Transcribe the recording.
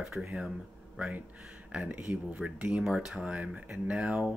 After him, right? And he will redeem our time. And now